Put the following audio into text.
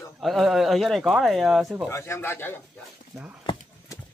Ở dưới đây có đây sư phụ. Rồi xem ra chở. Đó.